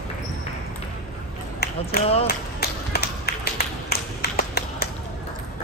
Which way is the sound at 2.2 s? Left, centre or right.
Left.